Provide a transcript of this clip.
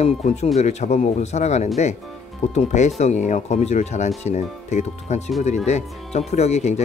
곤충들을 잡아먹으면서 살아가는데 보통 배회성이에요. 거미줄을 잘 안 치는 되게 독특한 친구들인데 점프력이 굉장히.